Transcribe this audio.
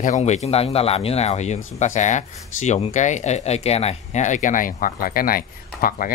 Theo công việc chúng ta làm như thế nào thì chúng ta sẽ sử dụng cái EK này, EK này hoặc là cái này hoặc là cái.